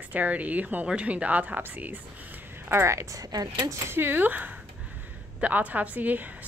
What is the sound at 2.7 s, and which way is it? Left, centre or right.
Speech, right.